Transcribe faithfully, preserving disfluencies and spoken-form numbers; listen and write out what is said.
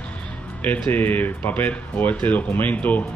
Este papel o este documento.